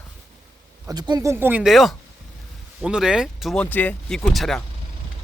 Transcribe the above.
아주 꽁꽁꽁인데요. 오늘의 두 번째 입고 차량.